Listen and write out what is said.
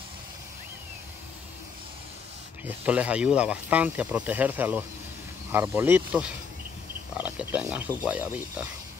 Esto les ayuda bastante a protegerse a los arbolitos para que tengan sus guayabitas.